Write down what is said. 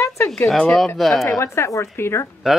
That's a good tip. I love that. Okay, what's that worth, Peter? That